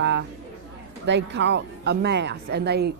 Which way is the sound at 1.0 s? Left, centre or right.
Right.